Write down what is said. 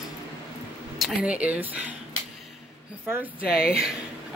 And it is the first day.